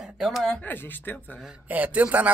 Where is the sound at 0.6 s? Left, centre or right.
Left.